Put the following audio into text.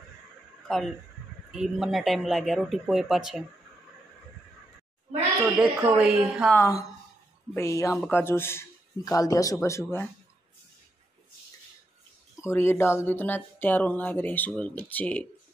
कल ये मन्ना टाइम लग गया रोटी पोए पाछे। तो देखो भाई, हाँ भाई, आम का जूस निकाल दिया सुबह सुबह और ये डाल दी, इतना तैयार होने लग रहे हैं सुबह बच्चे।